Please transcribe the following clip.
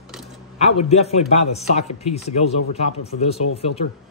I would definitely buy the socket piece that goes over top of it for this oil filter.